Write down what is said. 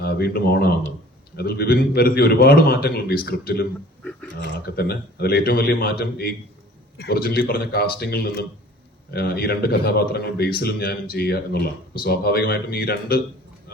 വീണ്ടും ഓണാവുന്നത്. അതിൽ വിപിൻ വരുത്തിയ ഒരുപാട് മാറ്റങ്ങളുണ്ട് ഈ സ്ക്രിപ്റ്റിലും ഒക്കെ തന്നെ. അതിൽ ഏറ്റവും വലിയ മാറ്റം ഈ ഒറിജിനലി പറഞ്ഞ കാസ്റ്റിംഗിൽ നിന്നും ഈ രണ്ട് കഥാപാത്രങ്ങൾ ബേസിലും ഞാനും ചെയ്യുക എന്നുള്ളതാണ്. അപ്പൊ സ്വാഭാവികമായിട്ടും ഈ രണ്ട്